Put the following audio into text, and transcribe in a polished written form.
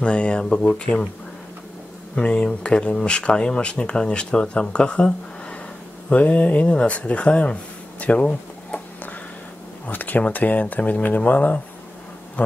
שני בקבוקים כאלה משקעים, מה שנקרא, נשתה אותם ככה. והנה נעשה לחיים, תראו, בודקים את היין תמיד מלמעלה.